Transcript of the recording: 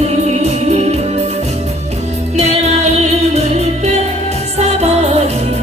내 마음을 뺏어버린.